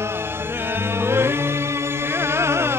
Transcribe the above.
عدوية.